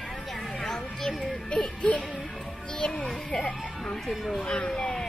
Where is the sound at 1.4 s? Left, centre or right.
Left.